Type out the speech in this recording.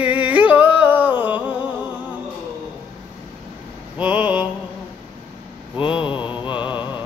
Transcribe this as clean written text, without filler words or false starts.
Oh, oh, oh, oh.